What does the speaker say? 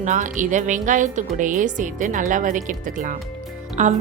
இதை வெங்காயத்துக்கூடையே சேர்த்து நல்லா வதக்கி எடுத்துக்கலாம்.